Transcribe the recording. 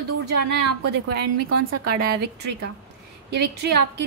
दूर जाना है आपको। देखो एंड में कौन सा कार्ड आया, विक्ट्री का। ये विक्ट्री आपके